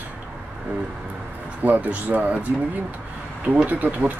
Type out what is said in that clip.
Вкладыш за один винт, то вот этот вот